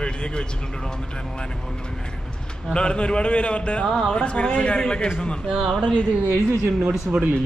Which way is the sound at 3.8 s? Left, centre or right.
Centre.